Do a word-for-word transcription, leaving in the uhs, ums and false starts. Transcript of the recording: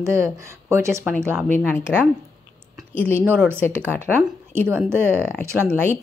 வந்து பர்ச்சேஸ் பண்ணிக்கலாம் அப்படின்னு நினைக்கிறேன். இதில் இன்னொரு ஒரு செட்டு காட்டுறேன். இது வந்து ஆக்சுவலாக அந்த லைட்.